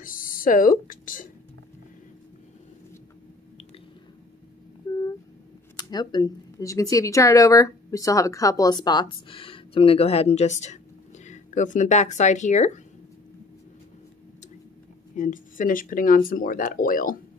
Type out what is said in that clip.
Soaked. Yep, and as you can see, if you turn it over, we still have a couple of spots. So I'm going to go ahead and just go from the back side here and finish putting on some more of that oil.